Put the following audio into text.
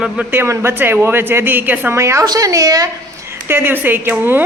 તે મને બચાવ્યું. હવે જે દી કે સમય આવશે ને તે દિવસે કે હું.